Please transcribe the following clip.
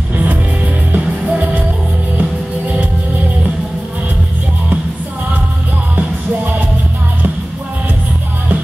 Losing you is a haunted song and dread much worse than.